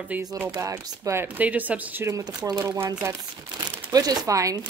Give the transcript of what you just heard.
Of these little bags, but they just substitute them with the 4 little ones, which is fine.